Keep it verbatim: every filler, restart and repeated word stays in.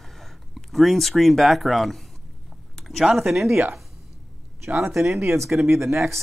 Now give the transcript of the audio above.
Green screen background. Jonathan India. Jonathan India is gonna be the next.